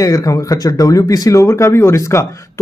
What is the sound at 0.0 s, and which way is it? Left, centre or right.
Speech, left.